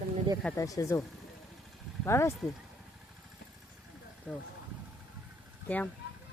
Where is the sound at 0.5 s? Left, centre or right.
Left.